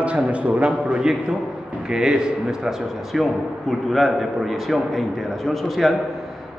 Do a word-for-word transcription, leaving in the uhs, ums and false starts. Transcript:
Nuestro gran proyecto, que es nuestra Asociación Cultural de Proyección e Integración Social.